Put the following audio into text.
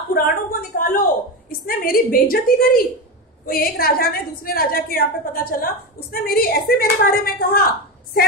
पुराणों को निकालो, इसने मेरी बेइज्जती करी। कोई एक राजा ने दूसरे राजा के यहाँ पे पता चला, उसने मेरी ऐसे मेरे बारे में कहा।